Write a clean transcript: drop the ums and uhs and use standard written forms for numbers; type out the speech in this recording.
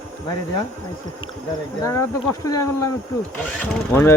বাইরে দেয়া। আচ্ছা, ডাইরেক্ট। টাকাটা তো কষ্ট দিয়ে বললাম একটু। মনে।